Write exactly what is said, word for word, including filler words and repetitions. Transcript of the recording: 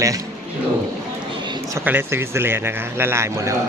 ช็อกโกแลตสวิตเซอร์แลนด์นะคะ ละลายหมดแล้ว